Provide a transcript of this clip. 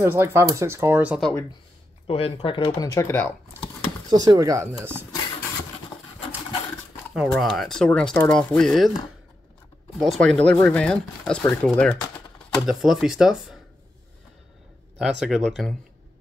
There's like 5 or 6 cars. I thought we'd go ahead and crack it open and check it out. So let's see what we got in this. All right, so we're going to start off with Volkswagen delivery van. That's pretty cool there with the fluffy stuff. That's a good looking.